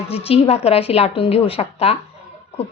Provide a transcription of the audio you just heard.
बाजरीचीही भाकर अशी लाटून घेऊ शकता. खूप.